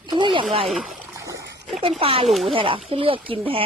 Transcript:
เลือกอย่างไร ก็เป็นปลาหลูแท้ล่ะคือเลือกกินแท้